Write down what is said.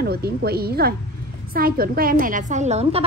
Nổi tiếng của Ý rồi. Size chuẩn của em này là size lớn các bác.